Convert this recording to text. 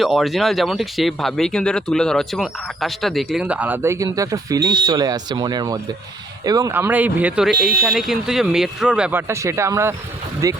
Original যেমন ঠিক সেইভাবেই কিন্তু এটা তুলে ধরা হচ্ছে এবং আকাশটা দেখলে কিন্তু আলাদাই কিন্তু একটা ফিলিংস চলে আসছে মনের মধ্যে। এবং আমরা এই ভেতরে এইখানে কিন্তু যে মেট্রোর ব্যাপারটা সেটা আমরা।